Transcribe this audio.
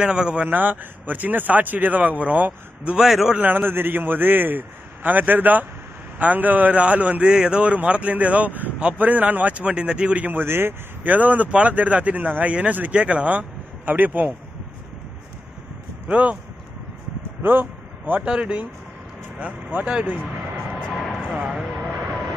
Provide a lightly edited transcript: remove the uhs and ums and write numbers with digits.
என்ன பார்க்க போறோம்னா ஒரு சின்ன ஷார்ட்ஸ் வீடியோ தான் பார்க்க போகிறோம். துபாய் ரோட்டில் நடந்து தெரிக்கும் போது அங்கே தெரியுதா, அங்கே ஒரு ஆள் வந்து ஏதோ ஒரு மரத்துலேருந்து ஏதோ அப்புறம் நான் வாட்ச் பண்ணிட்டு இந்த டீ குடிக்கும்போது ஏதோ வந்து பழத்தை எடுத்து அத்திட்டு இருந்தாங்க. என்ன சொல்லி கேட்கலாம், அப்படியே போவோம். Bro bro, what are you doing? What are you doing?